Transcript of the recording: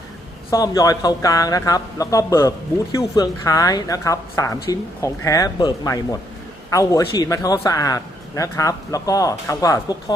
ซ่อมยอยเพลากลางนะครับ แล้วก็เบิกบูทิวเฟืองท้ายนะครับ3ชิ้นของแท้เบิกใหม่หมด เอาหัวฉีดมาทำความสะอาดนะครับ แล้วก็ทำความสะอาดพวกท่อ